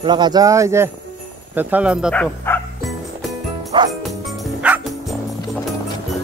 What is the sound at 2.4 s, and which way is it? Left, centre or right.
Music, centre.